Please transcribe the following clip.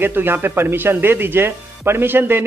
तो यहाँ पे परमिशन दे दीजिए। परमिशन देने